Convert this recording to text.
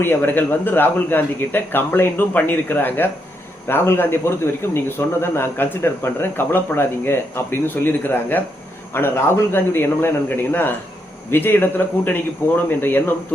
அவர்கள் வந்து ராகுல் காந்தி கிட்ட கம்ப்ளைண்ட்டும் பண்ணியிருக்கிறாங்க. ராகுல் காந்தியை பொறுத்த வரைக்கும் நீங்க சொன்னதை நான் கன்சிடர் பண்றேன், கவலைப்படாதீங்க அப்படின்னு சொல்லியிருக்கிறாங்க. ஆனா ராகுல் காந்தியுடைய எண்ணம்லாம் என்னன்னு கேட்டீங்கன்னா, விஜய் இடத்துல கூட்டணிக்கு போகணும் என்ற எண்ணம்.